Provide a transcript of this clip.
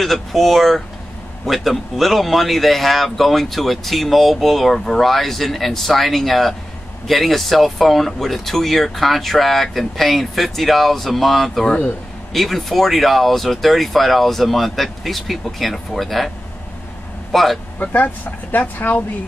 The poor with the little money they have going to a T-Mobile or Verizon and getting a cell phone with a 2-year contract and paying $50 a month or even $40 or $35 a month. That these people can't afford that. But that's how the